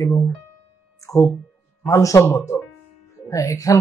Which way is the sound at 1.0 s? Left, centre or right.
Left.